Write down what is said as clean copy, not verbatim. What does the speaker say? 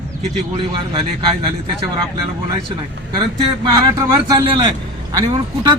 किती गोळीबार झाले, काय झाले, त्याच्यावर आपल्याला बोलायचं नाही, कारण ते महाराष्ट्रभर चाललेलं आहे आणि म्हणून कुठं.